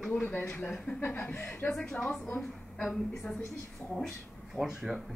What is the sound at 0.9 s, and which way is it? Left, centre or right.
Speech, left.